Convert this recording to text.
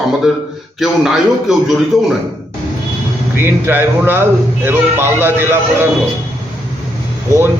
আমাদের কেউ নাইও, কেউ জড়িতও নাই। গ্রিন ট্রাইব্যুনাল এবং মালদা জেলা প্রশাসন কোন